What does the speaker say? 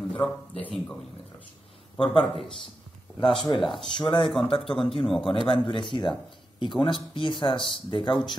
Un drop de 5 milímetros. Por partes, la suela, suela de contacto continuo con EVA endurecida y con unas piezas de caucho.